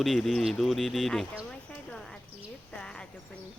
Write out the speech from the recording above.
ดีดีดูดีดีดิ อาจจะไม่ใช่ดวงอาทิตย์แต่อาจจะเป็น